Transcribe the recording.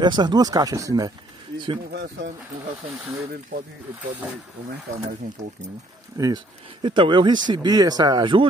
Essas duas caixas assim, né? E conversando com ele, ele pode aumentar mais um pouquinho. Isso. Então, eu recebi essa ajuda.